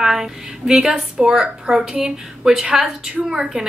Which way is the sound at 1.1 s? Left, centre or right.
Centre.